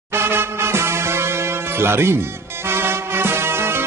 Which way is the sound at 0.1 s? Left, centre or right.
Right.